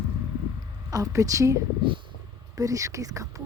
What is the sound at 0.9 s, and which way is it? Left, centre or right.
Speech, right.